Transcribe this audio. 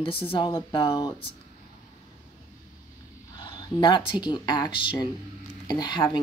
This is all about not taking action and having